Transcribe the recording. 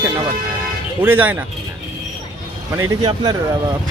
আবার উড়ে যায় না? মানে এটা কি আপনার?